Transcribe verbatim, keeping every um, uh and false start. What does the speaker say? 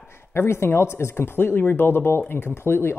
Everything else is completely rebuildable and completely